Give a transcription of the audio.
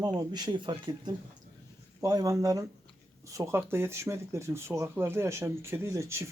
Ama bir şey fark ettim. Bu hayvanların sokakta yetişmedikleri için sokaklarda yaşayan bir kediyle çift.